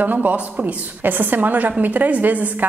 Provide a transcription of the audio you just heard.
Eu não gosto por isso. Essa semana eu já comi 3 vezes carne.